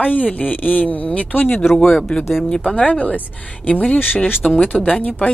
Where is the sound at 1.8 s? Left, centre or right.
Centre.